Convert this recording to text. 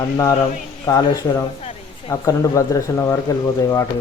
అన్నారం, కాళేశ్వరం, అక్కడ నుండి భద్రాచలం వరకు వెళ్ళిపోతాయి వాటర్.